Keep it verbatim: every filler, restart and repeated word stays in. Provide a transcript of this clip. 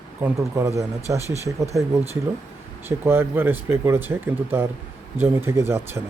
Control করা যায় না। চাষি সে কথাই বলছিল, সে কয়েকবার স্প্রে করেছে কিন্তু তার জমি থেকে যাচ্ছে না।